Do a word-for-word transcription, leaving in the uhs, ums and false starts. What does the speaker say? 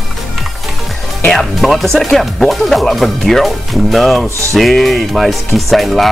É a bota. Será que é a bota da Lava Girl? Não sei, mas que sai.